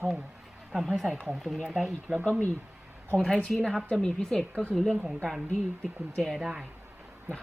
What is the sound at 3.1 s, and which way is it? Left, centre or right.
Speech, centre.